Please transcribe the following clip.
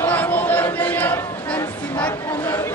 Un monde meilleur, même si Macron ne